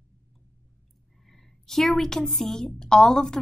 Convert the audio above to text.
Here we can see all of the